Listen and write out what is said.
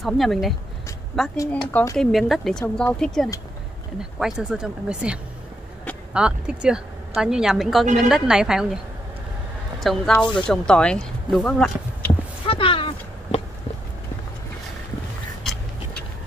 Xóm nhà mình này, bác ấy có cái miếng đất để trồng rau, thích chưa này? Đây này, quay sơ sơ cho mọi người xem. Đó, thích chưa? Ta như nhà mình có cái miếng đất này phải không nhỉ? Trồng rau rồi trồng tỏi đủ các loại.